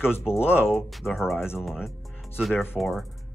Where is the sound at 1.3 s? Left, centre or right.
Left.